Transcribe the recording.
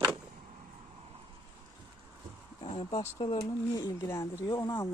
Yani başkalarını niye ilgilendiriyor onu anlamadım.